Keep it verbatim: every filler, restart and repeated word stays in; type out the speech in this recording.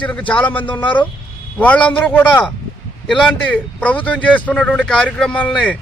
చాలా మంది ఉన్నారు. వాళ్ళందరూ కూడా ఇలాంటి ప్రభుత్వం చేస్తున్నటువంటి కార్యక్రమాలని.